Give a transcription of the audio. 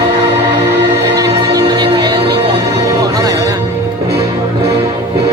Skin ประเทศไทยมีหมวกเท่าไหร่วะเนี่ย